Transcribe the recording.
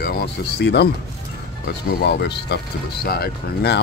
Wants to see them. Let's move all this stuff to the side for now.